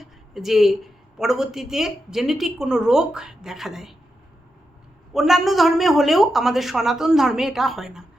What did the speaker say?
যে পরবর্তীতে জেনেটিক কোনো রোগ দেখা দেয়। অন্যান্য ধর্মে হলেও আমাদের সনাতন ধর্মে এটা হয় না।